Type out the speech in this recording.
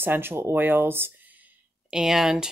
Essential oils. And